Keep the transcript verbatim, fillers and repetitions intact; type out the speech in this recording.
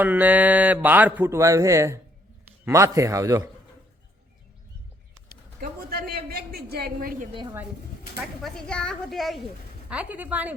ને બાર ફૂટ વાવ હે માથે હાવ જો. કબૂતર ને બે દી જ જાય મળીએ બેહવાની, બાકી પછી જ્યાં સુધી આવી છે હાથીથી પાણી.